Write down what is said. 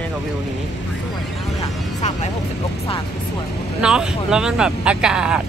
กับวิวนี้ สวยมากเลยอะ360 องศาคือสวยหมดเลย เนาะแล้วมันแบบอากาศ